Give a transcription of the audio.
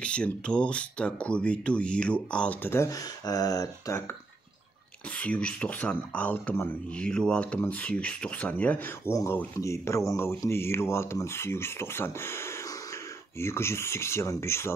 89 та көбейту 56 да. Так, 896 мың, 56 890, иә, онға өтінде, бір онға өтінде 56 890, 280 500.